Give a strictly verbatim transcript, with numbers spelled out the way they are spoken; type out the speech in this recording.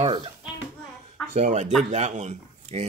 So I dig that one. And